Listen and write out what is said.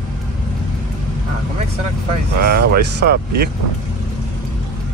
Ah, como é que será que faz isso? Ah, vai saber.